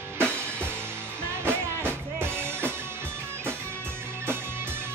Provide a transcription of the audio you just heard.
Ma réalité.